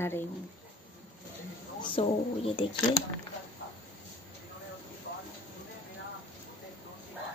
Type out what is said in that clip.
रही हूँ। सो ये देखिए।